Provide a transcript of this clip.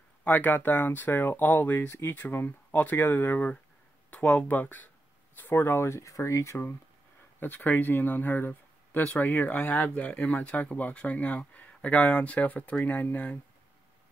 I got that on sale. All these, each of them, altogether they were 12 bucks. It's $4 for each of them. That's crazy and unheard of. This right here, I have that in my tackle box right now. I got it on sale for $3.99.